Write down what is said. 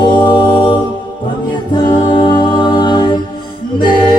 Пам'ятай, не.